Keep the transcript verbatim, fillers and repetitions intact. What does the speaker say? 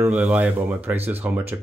Really lie about my prices, how much I